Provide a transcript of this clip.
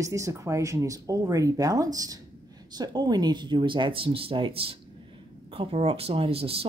This equation is already balanced, so all we need to do is add some states. Copper oxide is a